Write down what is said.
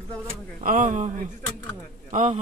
অঁ।